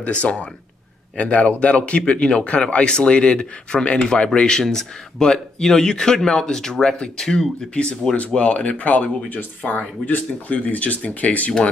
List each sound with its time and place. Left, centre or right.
0.0 s speech: left
8.4 s speech: left